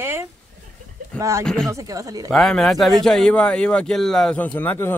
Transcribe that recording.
Va, yo no sé qué va a salir. Vaya, mira, esta bicha iba aquí a la Sonsonate.